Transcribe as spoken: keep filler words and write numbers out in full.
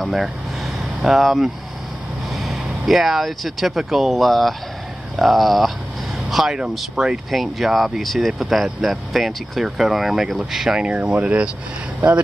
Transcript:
There. Um, yeah, it's a typical uh, uh, Hytem spray paint job. You can see they put that, that fancy clear coat on there and make it look shinier than what it is. Now the